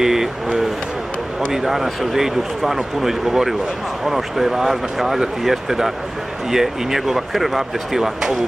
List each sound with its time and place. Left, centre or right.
0.0 s vehicle: centre
1.5 s speech: centre